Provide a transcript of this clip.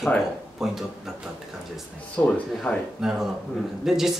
結構ポイントだったって感じですね。そうですね、はい。なるほど。で、実